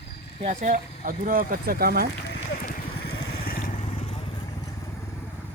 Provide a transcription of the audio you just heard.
हे अशा अधुरं कच्चं काम आहे.